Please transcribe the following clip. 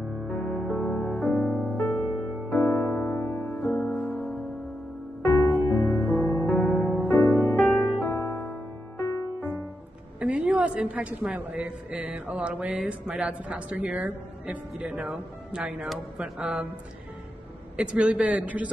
Emmanuel has impacted my life in a lot of ways. My dad's a pastor here, if you didn't know, now you know. But it's really been, church has